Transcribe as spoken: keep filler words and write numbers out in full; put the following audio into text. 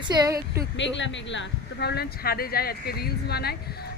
একটু মেঘলা মেঘলা, তো ভাবলাম ছাদে যাই, আজকে রিলস বানাই।